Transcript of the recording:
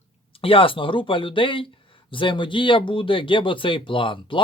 Ясно, група людей, взаємодія буде, Гебо цей план.